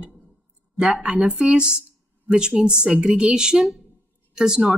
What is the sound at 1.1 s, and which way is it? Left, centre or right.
Speech, right.